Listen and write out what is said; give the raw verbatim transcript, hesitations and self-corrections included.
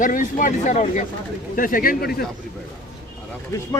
Sir, wish ಮಾಡಿ sir ಅವ್ರಿಗೆ. Sir, second ಕೊಡಿ ಸರ್. ವಿಶ್.